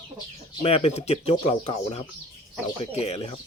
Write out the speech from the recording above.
แม่เป็น17ยกเหล่าเก่านะครับ เหล่าแก่ๆเลยครับ